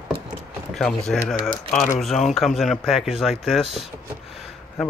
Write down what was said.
Comes at AutoZone, comes in a package like this. I